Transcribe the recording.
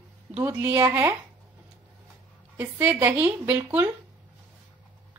दूध लिया है। इससे दही बिल्कुल